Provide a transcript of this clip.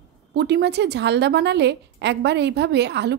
পুঁটি মাছের ঝালদা বানালে একবার এইভাবে আলু।